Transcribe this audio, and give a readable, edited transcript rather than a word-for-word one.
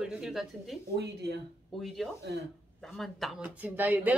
6일 같은데? 5일이야. 5일이요? 응. 나만 지금 내가.